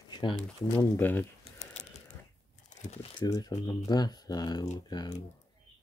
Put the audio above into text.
Change the numbers. We've got two little number, so we'll go.